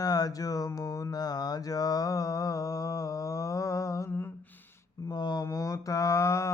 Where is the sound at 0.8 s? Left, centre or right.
Left.